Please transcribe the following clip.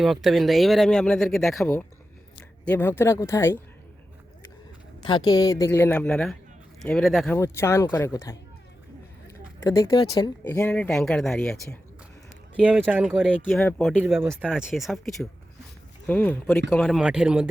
ভক্তবৃন্দ, এইবারে আমি আপনাদেরকে দেখাবো যে ভক্তরা কোথায় থাকে, দেখলেন আপনারা। এবারে দেখাবো চান করে কোথায়। তো দেখতে পাচ্ছেন এখানে একটা ট্যাঙ্কার দাঁড়িয়ে আছে, কীভাবে চান করে, কীভাবে পটির ব্যবস্থা আছে, সব কিছু। পরিক্রমার মাঠের মধ্যে।